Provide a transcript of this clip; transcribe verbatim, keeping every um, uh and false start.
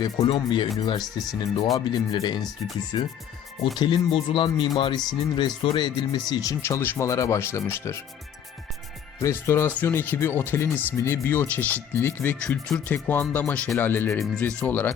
Ve Columbia Üniversitesi'nin Doğa Bilimleri Enstitüsü, otelin bozulan mimarisinin restore edilmesi için çalışmalara başlamıştır. Restorasyon ekibi otelin ismini Biyoçeşitlilik ve Kültür Tequendama Şelaleleri Müzesi olarak.